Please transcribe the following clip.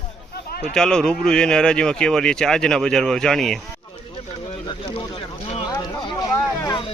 તો ચાલો રૂબરૂ જઈને હરાજીમાં કેવા રહે છે આજના બજાર ભાવ જાણીએ.